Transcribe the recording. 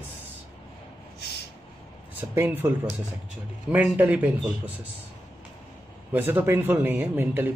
It's a painful process actually, mentally painful process. वैसे तो painful नहीं है, मेंटली।